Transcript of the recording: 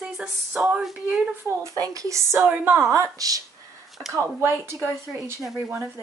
These are so beautiful. Thank you so much. I can't wait to go through each and every one of